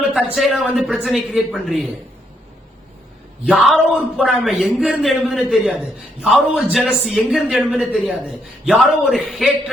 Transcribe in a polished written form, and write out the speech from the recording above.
தற்செயலா வந்து பிரச்சனை கிரியேட் பண்றீங்க. யாரோ ஒரு பொறாமை எங்க இருந்து எழும்புதுன்னு தெரியாது. யாரோ ஒரு ஜெலசி எங்க இருந்து எழும்புதுன்னு தெரியாது. யாரோ ஒரு ஹேட்ரட்.